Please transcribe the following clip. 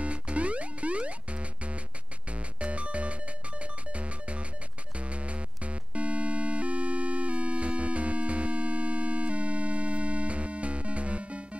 (no speech)